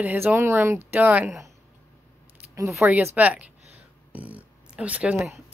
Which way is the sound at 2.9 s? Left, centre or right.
Centre.